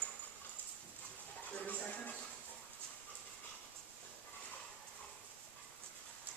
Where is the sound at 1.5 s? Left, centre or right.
Left.